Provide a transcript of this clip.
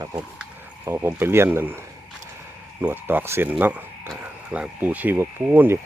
ครับผม พอผมไปเรียนนั่น นวดตอกเส้นเนาะ ร่างปู่ชีวกพูนอยู่